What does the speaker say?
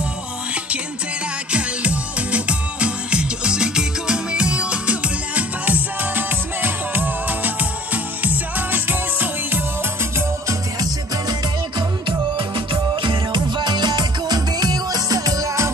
Quien te da calor. Yo sé que conmigo tú la pasarás mejor. Sabes que soy yo, yo que te hace perder el control. Quiero bailar contigo hasta la